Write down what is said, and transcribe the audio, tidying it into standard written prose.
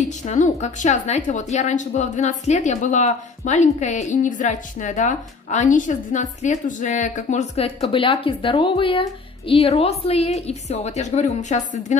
Отлично. Ну, как сейчас, знаете, вот я раньше была в 12 лет, я была маленькая и невзрачная, да, а они сейчас в 12 лет уже, как можно сказать, кобыляки здоровые и рослые, и все. Вот я же говорю, сейчас 12.